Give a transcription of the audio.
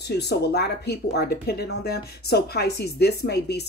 So a lot of people are dependent on them. So Pisces, this may be